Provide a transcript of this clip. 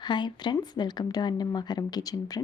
Hi friends, welcome to Annam Aharam kitchen. Friends,